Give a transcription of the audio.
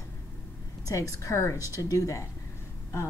It takes courage to do that.